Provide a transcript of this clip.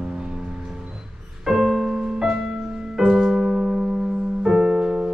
(no speech)